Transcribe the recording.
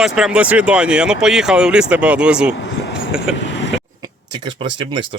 Прям до свидания. Ну поїхали, в ліс тебе одвезу. Тільки ж пристібнись, то.